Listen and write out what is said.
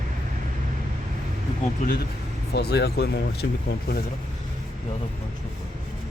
Bir kontrol edip fazla yağ koymamak için bir kontrol edelim. Yağ da buradan çok var.